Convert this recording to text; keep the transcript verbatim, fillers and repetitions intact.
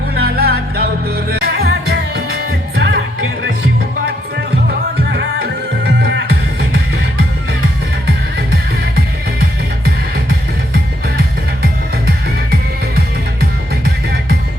कुणाला धावतो रे? चाकर शिवबाच होणार.